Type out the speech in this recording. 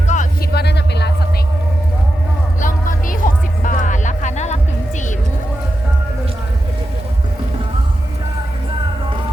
ก็คิดว่าน่าจะเป็นร้านสเต็ก เริ่มต้นที่ 60 บาท ราคาน่ารักจุ๋มจิ๋ม